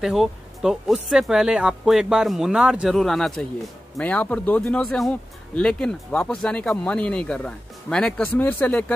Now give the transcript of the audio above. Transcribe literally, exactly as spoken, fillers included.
हो तो उससे पहले आपको एक बार मुन्नार जरूर आना चाहिए। मैं यहाँ पर दो दिनों से हूँ, लेकिन वापस जाने का मन ही नहीं कर रहा है। मैंने कश्मीर से लेकर।